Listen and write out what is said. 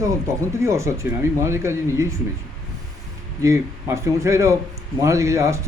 তখন থেকেই অসৎ ছিলেন। আমি মহারাজের কাছে নিজেই শুনেছি যে মাস্টারমশাইরাও মহারাজের কাছে আসতেন।